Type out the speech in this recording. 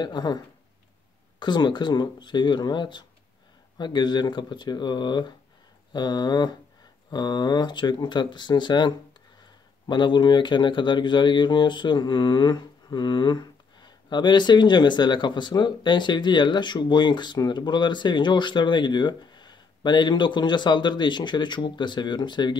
Aha. Kızma kızma. Seviyorum hayatım. Bak gözlerini kapatıyor. Oh. Ah. Ah. Çok mu tatlısın sen? Bana vurmuyorken ne kadar güzel görünüyorsun. Hmm. Hmm. Ha böyle sevince mesela kafasını, en sevdiği yerler şu boyun kısımları. Buraları sevince hoşlarına gidiyor. Ben elimde dokununca saldırdığı için şöyle çubukla seviyorum. Sevgi.